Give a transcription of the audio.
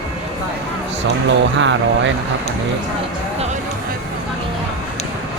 2 โล 500นะครับ อันนี้